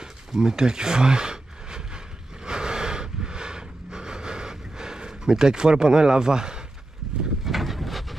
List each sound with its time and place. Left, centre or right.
0.3 s speech: centre
2.4 s a sound: right
7.4 s boat: centre